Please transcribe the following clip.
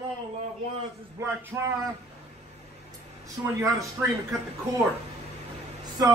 On, loved ones, it's Blacktron showing you how to stream and cut the cord. So